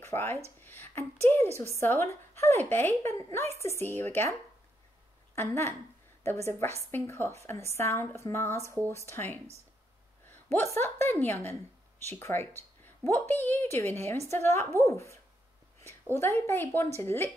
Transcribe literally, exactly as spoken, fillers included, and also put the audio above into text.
Cried. And dear little soul, and hello, Babe, and nice to see you again. And then there was a rasping cough and the sound of Ma's hoarse tones. What's up then, young un? She croaked. What be you doing here instead of that wolf? Although Babe wanted